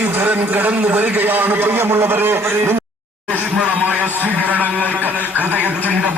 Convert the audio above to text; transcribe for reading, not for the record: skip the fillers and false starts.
ശ്രീധരൻ കടന്നു വരികയാണ്. പ്രിയമുള്ളവരെ, ഊഷ്മളമായ സ്വീകരണങ്ങൾക്ക് ഹൃദയത്തിന്റെ.